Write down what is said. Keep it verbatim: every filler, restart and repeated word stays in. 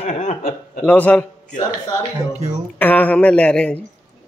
لو سر۔ Thank you. ہاں ہاں، میں لے رہیا جی۔